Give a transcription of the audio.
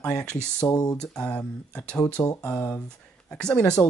I actually sold a total of, because I mean, I sold